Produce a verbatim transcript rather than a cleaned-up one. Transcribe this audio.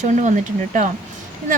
കൊണ്ട് വന്നിട്ടുണ്ട് കേട്ടോ.